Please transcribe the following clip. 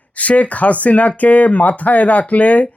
শেখ হাসিনাকে মাথায় রাখলে।